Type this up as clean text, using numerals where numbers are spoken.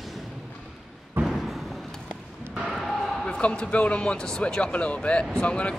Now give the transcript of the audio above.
We've come to building one to switch up a little bit, so I'm going to